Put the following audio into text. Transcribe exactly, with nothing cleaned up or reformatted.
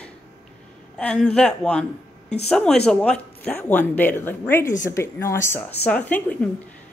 And that one. In some ways I like that one better. The red is a bit nicer. So I think we can